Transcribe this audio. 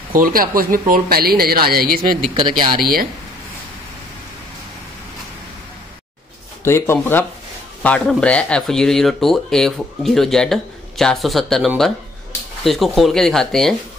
खोल के आपको इसमें प्रॉब्लम पहले ही नज़र आ जाएगी, इसमें दिक्कत क्या आ रही है। तो ये पंप का पार्ट नंबर है F002A0Z 470 number. तो इसको खोल के दिखाते हैं।